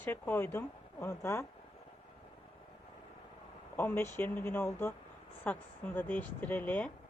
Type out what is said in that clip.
Koydum. Onu da 15-20 gün oldu saksısını da değiştirelim.